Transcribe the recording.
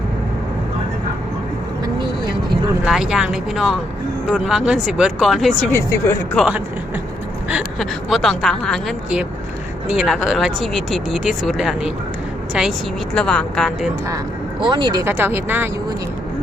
มันมีอหยังที่ลุ้นหลายอย่างเลยพี่น้องลุ้นว่าเงินสิเบิดก่อนหรือชีวิตสิเบิดก่อน บ่ต้องถามหาเงินเก็บ นี่ล่ะเขาเอิ้นว่าชีวิตที่ดีที่สุดแล้วนี่ ใช้ชีวิตระหว่างการเดินทาง โอ้นี่เด็กเขาเจ้าเฮ็ดนาอยู่นี่